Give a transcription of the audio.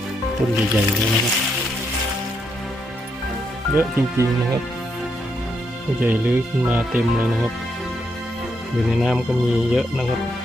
ต้นใหญ่ๆเลยนะครับ เยอะจริงๆนะครับ ผู้ใหญ่ลื้อขึ้นมาเต็มเลยนะครับ อยู่ในน้ำก็มีเยอะนะครับ